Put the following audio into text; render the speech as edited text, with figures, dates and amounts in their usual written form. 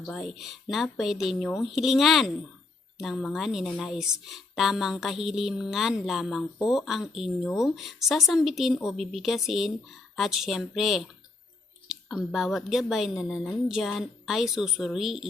Na pwede nyong hilingan ng mga ninanais. Tamang kahilingan lamang po ang inyong sasambitin o bibigasin at syempre, ang bawat gabay na nandyan ay susuriin.